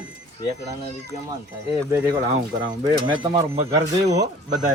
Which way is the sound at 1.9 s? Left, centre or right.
Centre.